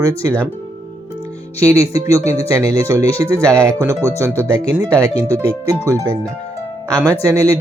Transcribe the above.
করেছিলাম, সেই রেসিপিও কিন্তু চ্যানেলে চলে এসেছে। যারা এখনও পর্যন্ত দেখেননি তারা কিন্তু দেখতে ভুলবেন না। আমার চ্যানেলে।